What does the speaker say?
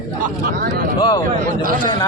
కొంచెం.